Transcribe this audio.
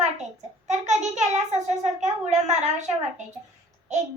वाटायचं, तर कधी त्याला सशासारख्या उड्या माराव्याशा वाटायच्या. एक.